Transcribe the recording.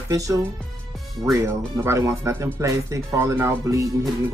Artificial, real. Nobody wants nothing plastic, falling out, bleeding, hitting the